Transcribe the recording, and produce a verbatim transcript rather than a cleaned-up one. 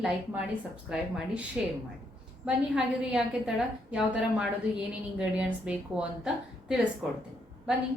Like ಮಾಡಿ, subscribe ಮಾಡಿ, share ಮಾಡಿ. ಬನ್ನಿ ಹಾಗಿದ್ರೆ ಯಾಕೆ ತಡ, ಯಾವ ಥರ ಮಾಡೋದು, ಏನೇನು ಇಂಗ್ರೀಡಿಯೆಂಟ್ಸ್ ಬೇಕು ಅಂತ ತಿಳಿಸ್ಕೊಡ್ತೀನಿ, ಬನ್ನಿ.